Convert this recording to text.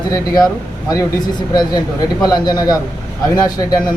రెడ్డి గారు మరియు DCC president Reddipalli Anjanna గారు అవినాష్ రెడ్డి అన్న.